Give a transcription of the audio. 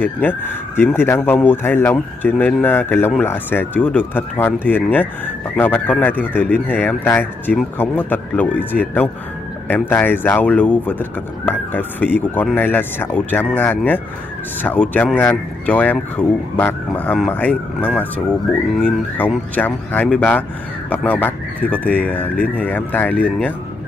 Nhé. Chim thì đang vào mùa thay lông cho nên cái lông lá sẽ chưa được thật hoàn thiện nhé. Bác nào bắt con này thì có thể liên hệ em Tài, chim không có tật lỗi gì hết đâu. Em Tài giao lưu với tất cả các bác. Cái phí của con này là 600.000 nhé. 600.000 cho em khứu bạc mã mái mang mã số 4023. Bác nào bắt thì có thể liên hệ em Tài liền nhé.